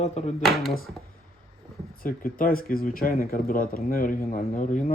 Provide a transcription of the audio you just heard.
Карбюратор іде у нас. Це китайський звичайний карбюратор, не оригінальний. Оригінальний.